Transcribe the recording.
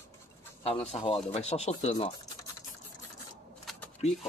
Tava nessa roda, vai só soltando, ó. Pico,